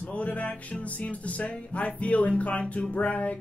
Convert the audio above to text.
Mode of action seems to say, I feel inclined to brag.